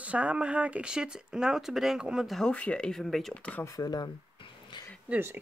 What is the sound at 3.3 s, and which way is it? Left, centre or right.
Speech, centre.